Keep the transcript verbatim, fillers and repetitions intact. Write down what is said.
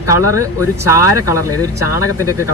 Colour ഒരു ചാര കളറിൽ, ഒരു ചാണകത്തിന്റെ ഒക്കെ.